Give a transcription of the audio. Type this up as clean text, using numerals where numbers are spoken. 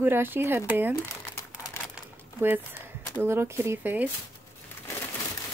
Higurashi headband with the little kitty face.